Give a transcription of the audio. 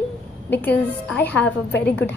Because I have a very good